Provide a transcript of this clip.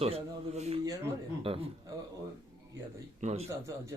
Var. Yani orada böyle bir yer var ya. Evet. O yerde. Bu tarafta.